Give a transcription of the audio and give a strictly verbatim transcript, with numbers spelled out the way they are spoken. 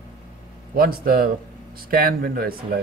Once the scan window is selected,